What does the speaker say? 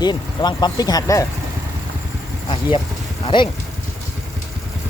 ตีนระวังปั๊มติ๊กหักเด้อ อ่ะเหยียบอ่ะเร่ง